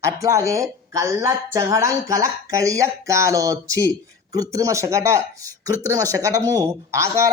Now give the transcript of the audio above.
అట్లాగే కళ్ళ చగడం కల కడియ కాలోచి కృత్రిమ శకటము ఆకార.